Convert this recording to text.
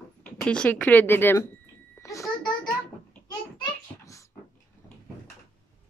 Teşekkür ederim. Dur dur dur. Gittik.